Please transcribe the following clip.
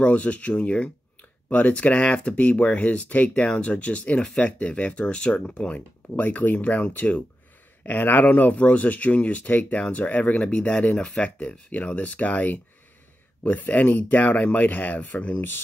Rosas Jr., but it's going to have to be where his takedowns are just ineffective after a certain point, likely in round two. And I don't know if Rosas Jr.'s takedowns are ever going to be that ineffective. You know, this guy, with any doubt I might have from him